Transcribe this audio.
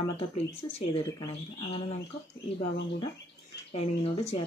Pleats ചെയ്തെടുക്കണമെങ്കിൽ. അങ്ങനെ നമുക്ക് ഈ ഭാഗം കൂടെ ലൈനിങ്ങിനോട് ചേർത്ത്.